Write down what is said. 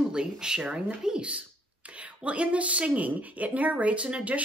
Sharing the peace. Well, in this singing, it narrates an additional